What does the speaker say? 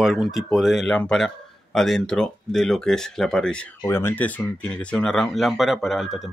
Algún tipo de lámpara adentro de lo que es la parrilla. Obviamente tiene que ser una lámpara para alta temperatura.